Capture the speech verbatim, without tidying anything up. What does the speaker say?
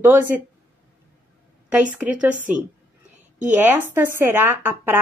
doze, está escrito assim: E esta será a